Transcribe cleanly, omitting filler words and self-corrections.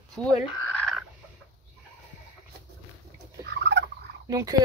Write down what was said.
Pou, elle. Donc.